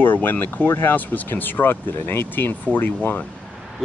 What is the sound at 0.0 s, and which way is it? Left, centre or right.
Speech, left.